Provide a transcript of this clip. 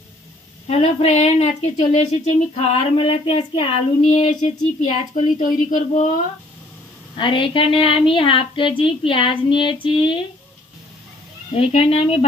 Hello friend, আজকে চলে এসেছি আমি খাওয়ার মেলাতে। আজকে আলু নিয়ে এসেছি, পেঁয়াজ কলি তৈরি করব। আর এখানে আমি হাফ কেজি পেঁয়াজ নিয়েছি। এখানে আমি